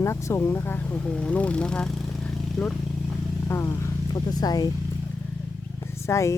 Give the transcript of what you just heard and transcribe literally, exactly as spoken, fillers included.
นักสงฆ์นะคะ โอ้โหนู่นนะคะ รถ อ่ามอเตอร์ไซค์ ใส่